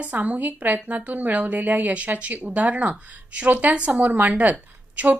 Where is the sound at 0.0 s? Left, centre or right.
Right.